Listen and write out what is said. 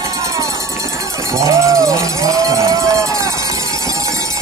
Ball on the 1, touchdown.